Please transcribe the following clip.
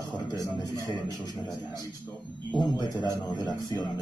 Horten me fijé en sus medallas. Un veterano de la acción.